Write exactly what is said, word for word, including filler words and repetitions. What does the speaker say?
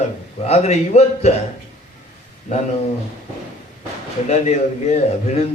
ಆಗಬೇಕು. ಆದರೆ ಇವತ್ತು ನಾನು ಕಡಾಡಿ ಅವರಿಗೆ ಅಭಿನಂದನೆ.